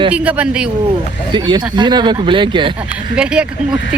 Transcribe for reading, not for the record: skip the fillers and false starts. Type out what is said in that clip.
ತಿಂಗ ಬಂದ ಇವು. ಎಷ್ಟು ದಿನ ಬೇಕು ಬೆಳೆಯಕ್ಕೆ? ಬೆಳೆಯಕ್ಕೆ 3.